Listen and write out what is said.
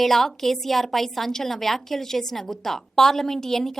వేళ కేసీఆర్ పై సంచలన వ్యాఖ్యలు చేసిన గుత్తా. పార్లమెంట్ ఎన్నికల.